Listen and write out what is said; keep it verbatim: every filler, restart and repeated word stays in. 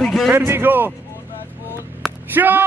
Here we go. Shot!